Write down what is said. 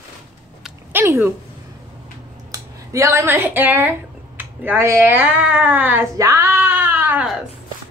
Anywho, do y'all like my hair? Yes, yes.